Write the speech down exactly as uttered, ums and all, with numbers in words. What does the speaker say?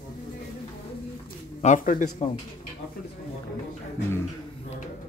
After discount. After discount. Hmm.